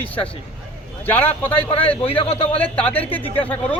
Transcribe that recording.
বিশ্বাসী। যারা কথায় কথায় বহিরাগত বলে তাদেরকে জিজ্ঞাসা করুন।